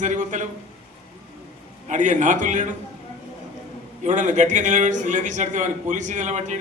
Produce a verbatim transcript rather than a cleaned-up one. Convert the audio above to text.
సరిపోతలేవు, అడిగే నాతులు లేడు. ఎవడన్నా గట్టిగా నిలబెట్టి నిలదీసి అడిగితే వాడిని పోలీసు నిలబట్టి.